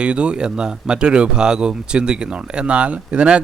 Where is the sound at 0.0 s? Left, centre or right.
Right.